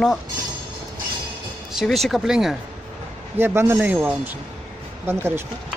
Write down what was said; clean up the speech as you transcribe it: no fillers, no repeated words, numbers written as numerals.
CVC coupling है, ये बंद नहीं हुआ उनसे, बंद कर इसको।